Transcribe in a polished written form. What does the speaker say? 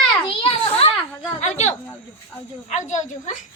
જઈ આવો હો. આવજો. આવજો. આવજો, આવજો, હા.